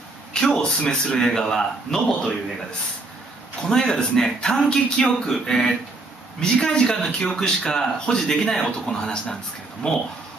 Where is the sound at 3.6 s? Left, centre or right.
Centre.